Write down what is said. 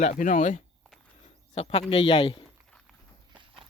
แหละพี่น้องเอ้ย สักพักใหญ่ๆ